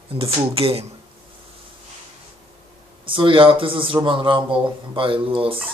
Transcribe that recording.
In the full game. So yeah, this is Roman Rumble by Luos.